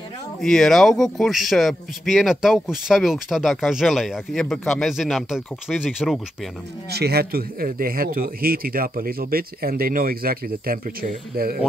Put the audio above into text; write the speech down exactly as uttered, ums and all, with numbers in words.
Ieraugu, kurš eh, piena taukus savilks tādā kā želejā, jeb, kā mēs zinām, tad kaut kas līdzīgs rūgušpienam. She had to, uh, they had to heat it up a little bit, and they know exactly the temperature. The,